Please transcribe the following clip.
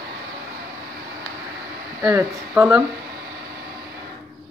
Evet, balım.